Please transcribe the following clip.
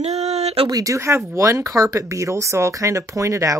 Oh, we do have one carpet beetle, so I'll kind of point it out.